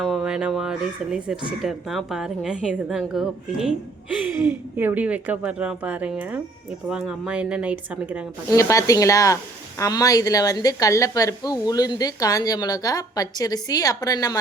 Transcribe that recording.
வேணாமா அப்படின்னு சொல்லி சிரிச்சிட்டு இருந்தான். பாருங்கள், இதுதான் கோபி, எப்படி வெக்கப்படுறான் பாருங்கள். இப்போ வாங்க, அம்மா என்ன நைட் சமைக்கிறாங்க பாருங்க. இங்கே பார்த்தீங்களா, அம்மா இதில் வந்து கடலப்பருப்பு, உளுந்து, காஞ்ச மிளகா, பச்சரிசி, அப்புறம் என்ன?